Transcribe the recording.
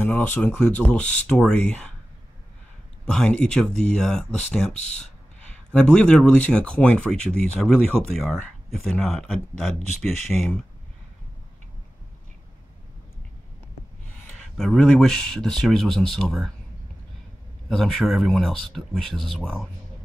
And it also includes a little story behind each of the stamps. And I believe they're releasing a coin for each of these. I really hope they are. If they're not, I'd just be ashamed. But I really wish the series was in silver, as I'm sure everyone else wishes as well.